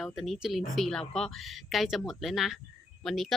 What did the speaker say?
ตอนนี้จุลินทรีย์เราก็ใกล้จะหมดแล้วนะ วันนี้ก็